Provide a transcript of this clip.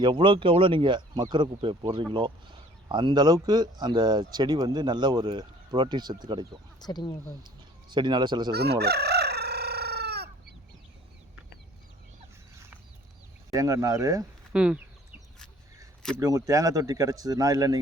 எவ்வளோக்கு எவ்வளோ நீங்கள் மக்கிற குப்பையை போடுறீங்களோ அந்த அளவுக்கு அந்த செடி வந்து நல்ல ஒரு புரோட்டீன் சத்து கிடைக்கும். சரிங்க. செடி நல்லா சில சிலன்னு வளரும். தேங்காய் நார். இப்படி உங்களுக்கு தேங்காய் தொட்டி கிடச்சிதுன்னா, இல்லை.